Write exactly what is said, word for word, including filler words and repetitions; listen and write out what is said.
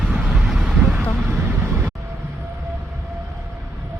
Вот там.